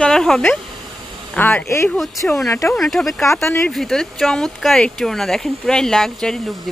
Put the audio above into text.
Colour হবে। আর এই হচ্ছে ওনাটা, ওনাটা হবে কাতানের ভিতরে চমৎকার একটি ওনা দেখেন, পুরাই লাক্সারি লুক।